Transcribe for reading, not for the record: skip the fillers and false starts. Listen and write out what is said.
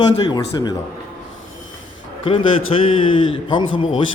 일반적인 월세입니다. 그런데 저희 방송국